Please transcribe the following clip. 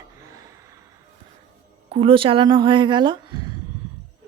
কুলো চালানো হয়ে গেল।